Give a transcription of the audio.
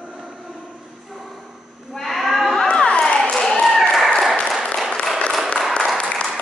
Wow. Nice.